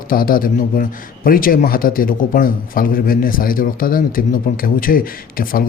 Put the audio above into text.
હતા, તેમનો પણ પરિચયમાં હતા, તે લોકો પણ ફાલ્ગુનીબેનને સારી રીતે ઓળખતા હતા અને તેમનું પણ કહેવું છે કે ફાલ્ગુની.